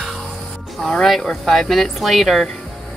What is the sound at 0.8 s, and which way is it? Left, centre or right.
Speech, centre.